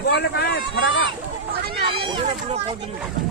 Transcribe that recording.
Ball कहाँ है? फटाका।